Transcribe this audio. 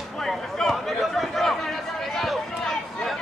Let's go. Let's go.